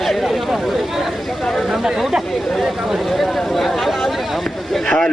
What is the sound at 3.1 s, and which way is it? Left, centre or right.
Chatter, centre.